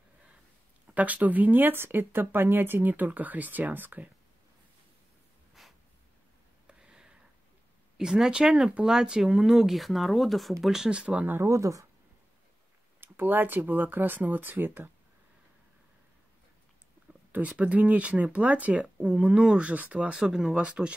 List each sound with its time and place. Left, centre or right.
0.9 s speech: right
5.6 s snort: centre
6.7 s a sound: centre
8.0 s speech: centre
11.4 s speech: right
13.0 s speech: right
17.3 s speech: centre